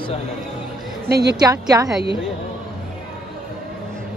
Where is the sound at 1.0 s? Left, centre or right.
Right.